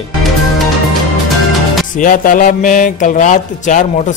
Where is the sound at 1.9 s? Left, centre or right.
Left.